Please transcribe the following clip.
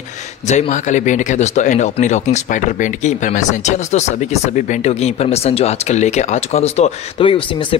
जय महाकाली बैंड का दोस्तों एंड अपनी rocking spider band की इंफॉर्मेशन। जी दोस्तों, सभी की सभी बैंडों की इंफॉर्मेशन जो आजकल लेके आ चुका हूं दोस्तों। तो भाई उसी में से।